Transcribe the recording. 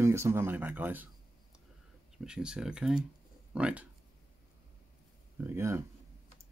We can get some of our money back, guys. Just make sure you can see it okay. Right. There we go.